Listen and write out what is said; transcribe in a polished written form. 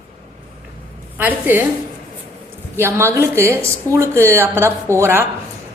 அடுத்து என் மகளுக்கு ஸ்கூலுக்கு அப்போ தான் போகிறா.